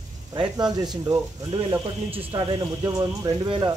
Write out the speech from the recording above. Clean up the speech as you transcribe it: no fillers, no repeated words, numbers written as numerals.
ప్రయత్నాలు చేసిండో, 2001 నుంచి స్టార్ట్ అయిన ఉద్యమం 2000.